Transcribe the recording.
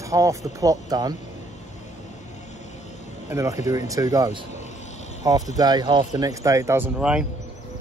Half the plot done, and then I can do it in two goes. Half the day, half the next day it doesn't rain.